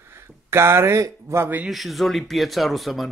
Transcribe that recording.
Care va veni și Zoli Piețaru să mănânce.